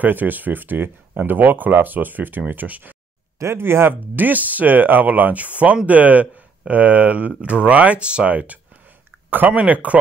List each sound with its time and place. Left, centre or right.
0.0 s speech: right
3.5 s speech: right
4.1 s speech: right